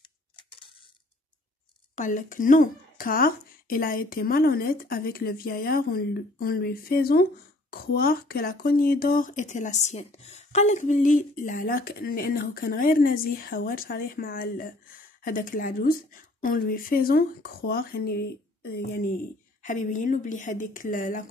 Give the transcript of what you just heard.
قال لك non, car il a été malhonnête avec le vieillard en lui faisant croire que la cognée d'or était la sienne. قال لك باللي لا لا، لأنه كان غير نزيه أو غير صريح مع هذاك العجوز، en lui faisant croire، يعني حاب يبين له بلي هذيك la.